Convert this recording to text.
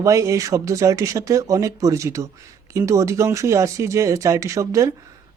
সবাই এই শব্দ চারটির সাথে অনেক পরিচিত, কিন্তু অধিকাংশই আছি যে চারটি শব্দের।